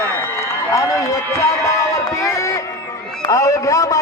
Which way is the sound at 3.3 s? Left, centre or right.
Left.